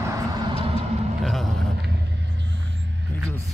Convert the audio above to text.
This is